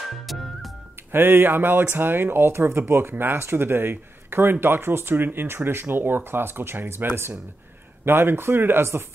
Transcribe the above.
Hey, I'm Alex Heyne, author of the book Master the Day, current doctoral student in traditional or classical Chinese medicine. Now, I've included as the